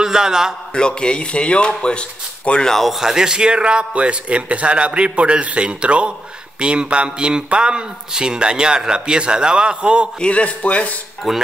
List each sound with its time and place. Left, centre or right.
0.0 s a man's voice: centre
0.7 s speech: centre
2.7 s speech: centre
3.0 s speech: centre
10.2 s speech: left
11.3 s speech: centre